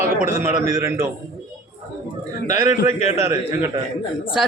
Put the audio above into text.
பார்க்கப்படுது மேடம். இது ரெண்டும் டைரக்டரே கேட்டாரு எங்கிட்ட. சார்.